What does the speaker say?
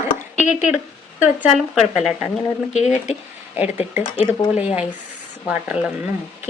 കിഴി കെട്ടി എടുത്ത് വെച്ചാലും കുഴപ്പമില്ല കേട്ടോ. അങ്ങനെ ഒന്ന് കിഴി കെട്ടി എടുത്തിട്ട് ഇതുപോലെ ഈ ഐസ് വാട്ടറിലൊന്ന് മുക്കി.